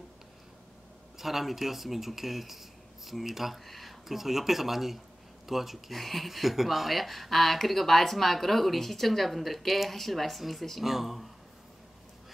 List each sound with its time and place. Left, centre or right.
1.1 s speech: centre